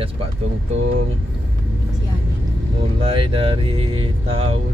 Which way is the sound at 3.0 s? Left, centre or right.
Right.